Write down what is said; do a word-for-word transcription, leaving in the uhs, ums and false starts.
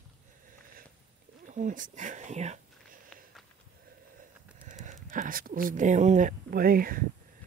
Oh, it's, yeah. High school's down that way.